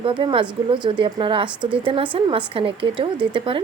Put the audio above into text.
এভাবে মাছগুলো যদি আপনারা আস্ত দিতে না চান, মাঝখানে কেটেও দিতে পারেন।